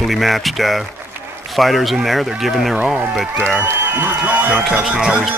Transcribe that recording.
Equally matched fighters in there. They're giving their all, but knockouts not always.